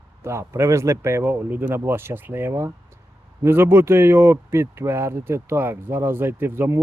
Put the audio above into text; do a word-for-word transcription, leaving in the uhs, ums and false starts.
Так, привезли пиво, людина була щаслива. Не забудьте його підтвердити. Так, зараз зайти в замовлення.